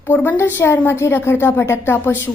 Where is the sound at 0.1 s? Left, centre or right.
Left.